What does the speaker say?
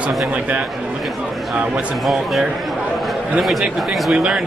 Something like that, and look at what's involved there. And then we take the things we learned.